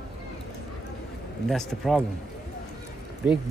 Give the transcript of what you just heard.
And that's the problem. Big.